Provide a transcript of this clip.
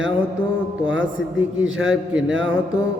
হতো, তোহা সিদ্দিকী সাহেবকে নেওয়া হতো।